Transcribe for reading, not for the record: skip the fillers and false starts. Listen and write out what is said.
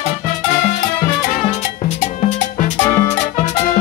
(no speech)